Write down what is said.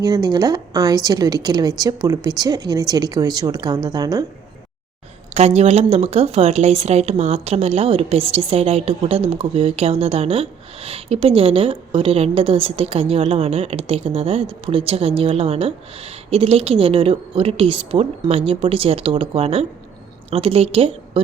ഇങ്ങനെ നിങ്ങൾ ആഴ്ചയിലൊരിക്കൽ വെച്ച് പുളിപ്പിച്ച് ഇങ്ങനെ ചെടിക്ക് ഒഴിച്ചു കൊടുക്കാവുന്നതാണ്. കഞ്ഞിവെള്ളം നമുക്ക് ഫെർട്ടിലൈസറായിട്ട് മാത്രമല്ല ഒരു പെസ്റ്റിസൈഡായിട്ട് കൂടെ നമുക്ക് ഉപയോഗിക്കാവുന്നതാണ്. ഇപ്പം ഞാൻ ഒരു 2 ദിവസത്തെ കഞ്ഞിവെള്ളമാണ് എടുത്തേക്കുന്നത്. ഇത് പുളിച്ച കഞ്ഞിവെള്ളമാണ്. ഇതിലേക്ക് ഞാനൊരു ടീസ്പൂൺ മഞ്ഞൾപ്പൊടി ചേർത്ത് കൊടുക്കുവാണ്. അതിലേക്ക്